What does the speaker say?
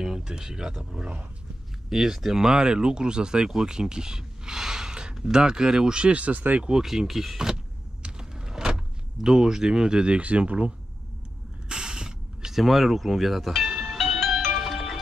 Minute și gata programa. Este mare lucru să stai cu ochii închiși. Dacă reușești să stai cu ochii închiși 20 de minute, de exemplu, este mare lucru în viața ta.